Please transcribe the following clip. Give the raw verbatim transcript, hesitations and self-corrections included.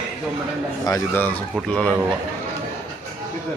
अजितदादांचा photo लावला बाबा.